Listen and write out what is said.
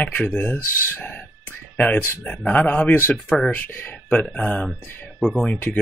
Factor this. Now it's not obvious at first, but we're going to